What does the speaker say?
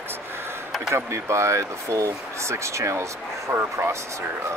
Accompanied by the full 6 channels per processor.